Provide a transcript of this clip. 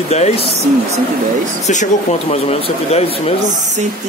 110? Sim, 110. Você chegou quanto mais ou menos? 110, isso mesmo?